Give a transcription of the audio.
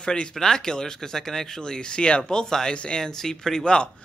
Freddy's binoculars because I can actually see out of both eyes and see pretty well.